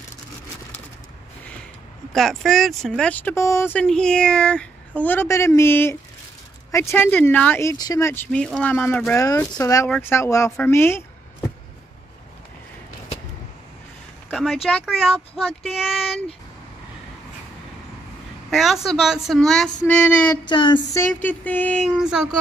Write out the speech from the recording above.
I've got fruits and vegetables in here, a little bit of meat. I tend to not eat too much meat while I'm on the road, so that works out well for me. Got my Jackery all plugged in. I also bought some last minute safety things. I'll go